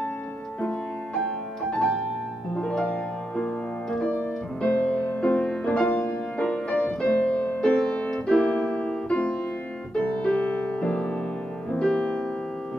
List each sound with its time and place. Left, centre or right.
1.1 s music: centre
7.0 s piano: centre
7.8 s music: left